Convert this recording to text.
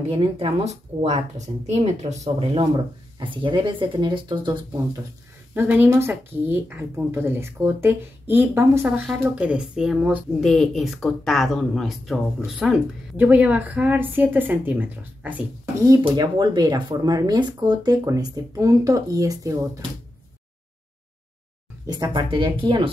También entramos 4 centímetros sobre el hombro. Así ya debes de tener estos dos puntos. Nos venimos aquí al punto del escote y vamos a bajar lo que deseemos de escotado nuestro blusón. Yo voy a bajar 7 centímetros, así. Y voy a volver a formar mi escote con este punto y este otro. Esta parte de aquí a nosotros